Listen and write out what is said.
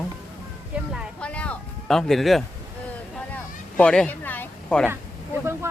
เข้มหลายพอแล้ว เอ้าเล่นเด้อ เออพอแล้ว พอเด้ เข้มหลาย พอละ เดี๋ยวเบิ่งพ่อ